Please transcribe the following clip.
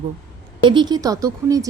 এদিকে ততক্ষণে।